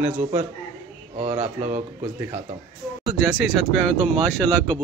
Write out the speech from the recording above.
ऊपर और आप लोगों को कुछ दिखाता हूँ। तो जैसे ही छत पे आए तो माशाल्लाह।